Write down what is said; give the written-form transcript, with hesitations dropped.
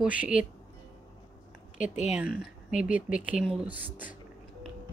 Push it in. Maybe it became loose.